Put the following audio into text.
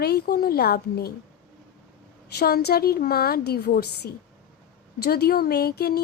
কোনো লাভ নেই। সঞ্চারীর মা ডিভোর্সি, যদিও মেয়েকে নিয়ে।